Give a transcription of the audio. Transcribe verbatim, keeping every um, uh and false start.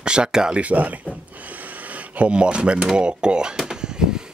Säkää lisää, niin homma olisi mennyt ok.